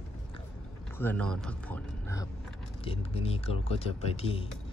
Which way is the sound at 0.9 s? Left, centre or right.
Centre.